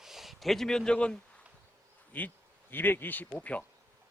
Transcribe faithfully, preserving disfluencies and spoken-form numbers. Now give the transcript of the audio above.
대지 면적은 이백이십오 평.